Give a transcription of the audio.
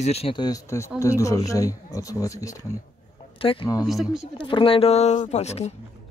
Fizycznie to jest dużo lżej od słowackiej strony. Tak? No. W porównaniu do Polski.